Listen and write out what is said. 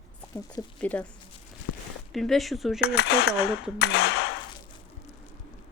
Sıkıntı biraz. 1500 UC gelseydi alırdım ya.